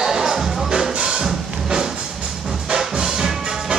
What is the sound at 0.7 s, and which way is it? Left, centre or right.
Music, right.